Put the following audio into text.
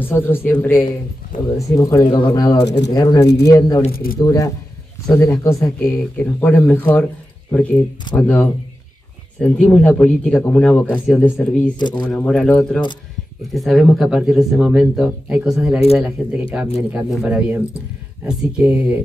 Nosotros siempre, lo decimos con el gobernador, entregar una vivienda, una escritura, son de las cosas que nos ponen mejor, porque cuando sentimos la política como una vocación de servicio, como un amor al otro, sabemos que a partir de ese momento hay cosas de la vida de la gente que cambian y cambian para bien. Así que.